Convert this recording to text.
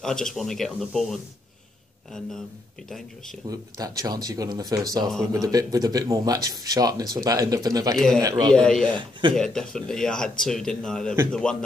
I just want to get on the ball and be dangerous. Yeah. With that chance you got in the first half, with a bit more match sharpness, would that end up in the back of the net? Rather Yeah, definitely. Yeah, I had two, didn't I? The one.